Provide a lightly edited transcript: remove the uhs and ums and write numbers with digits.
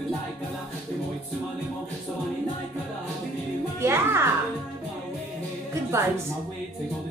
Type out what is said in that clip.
Yeah. Good vibes.